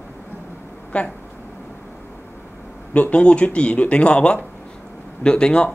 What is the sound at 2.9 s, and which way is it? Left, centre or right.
Speech, left.